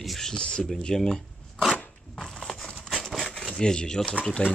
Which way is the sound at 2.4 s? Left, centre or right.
Centre.